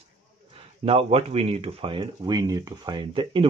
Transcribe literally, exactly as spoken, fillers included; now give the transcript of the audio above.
Now what we need to find? We need to find the inverse.